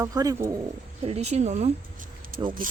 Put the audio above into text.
그리고 펠리시노는 여기.